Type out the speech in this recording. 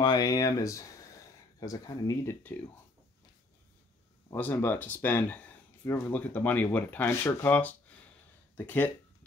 I am is because I kind of needed to. I wasn't about to spend, if you ever look at the money of what a Timesert costs, the kit,